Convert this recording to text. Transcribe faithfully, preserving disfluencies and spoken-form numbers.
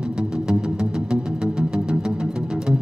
(no speech)